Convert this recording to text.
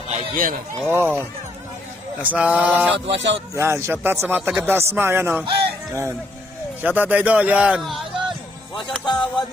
IG yan ah. Oo. Nasa Wash out, wash out. Yan, shout out sa mga taga Dasma, yan oh. Yan. Shout out, idol, yan. Wash out sa 1.